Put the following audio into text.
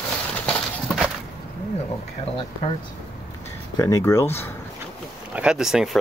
Yeah, little Cadillac parts. Got any grills? I've had this thing for